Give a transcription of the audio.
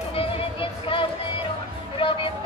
Więc każdy ruch robię.